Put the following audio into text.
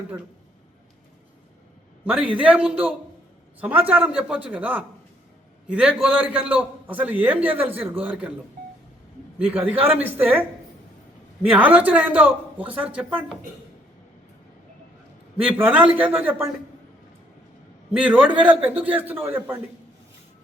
అంటాడు. మరి ఇదే ముందు సమాచారం చెప్పొచ్చు కదా. ఇదే గోదావరిఖనిలో అసలు ఏం చేయదలిసారు? గోదావరిఖనిలో మీకు అధికారం ఇస్తే మీ ఆలోచన ఏందో ఒకసారి చెప్పండి, మీ ప్రణాళిక ఏందో చెప్పండి, మీ రోడ్డు వెడల్పు ఎందుకు చేస్తున్నావో చెప్పండి.